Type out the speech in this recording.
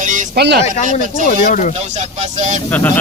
50. 9 7 65.